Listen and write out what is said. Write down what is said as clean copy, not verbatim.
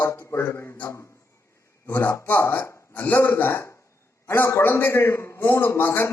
பார்த்து கொள்ள வேண்டும். ஒரு அப்பா நல்லவர் தான், ஆனா குழந்தைகள் 3 மகன்.